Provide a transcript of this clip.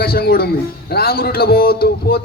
అవకాశం కూడా ఉంది. రాంగ్ రూట్లో పోవద్దు. పోతే.